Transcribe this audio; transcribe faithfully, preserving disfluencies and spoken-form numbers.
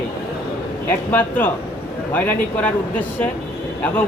একমাত্র হয়রানি করার উদ্দেশ্যে এবং।